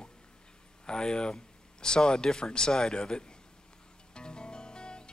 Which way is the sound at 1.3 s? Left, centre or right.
Centre.